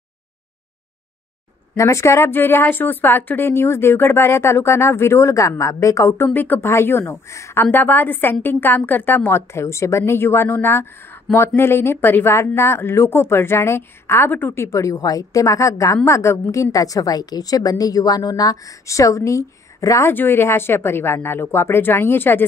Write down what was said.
નમસ્કાર, આપ જોઈ રહ્યા છો spark today news. Devgadh Bariya તાલુકાના વિરોલ ગામમાં બે કૌટુંબિક ભાઈઓનો અમદાવાદ સેન્ટિંગ કામ કરતા મોત થયું છે. બંને યુવાનોના મોતને લઈને પરિવારના લોકો પર જાણે આબ તૂટી પડ્યું હોય તેમ આખા ગામમાં ગમગીનતા છવાઈ ગઈ છે. બંને યુવાનોના શવની રાહ જોઈ રહ્યા છે પરિવારના લોકો. આપણે જાણીએ છીએ આજે.